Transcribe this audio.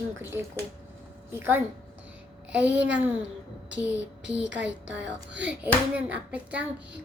그리고 이건 A랑 D, B가 있어요. A는 앞에 장.